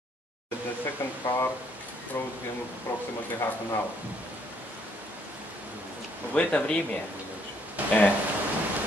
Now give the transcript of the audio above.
The second car rode him approximately half an hour. В это время.